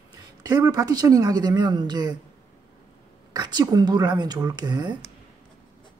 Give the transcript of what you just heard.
Table partitioning 하게 되면 이제 같이 공부를 하면 좋을 게.